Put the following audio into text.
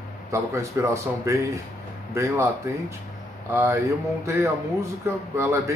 Tava com a inspiração bem, bem latente. Aí eu montei a música, ela é bem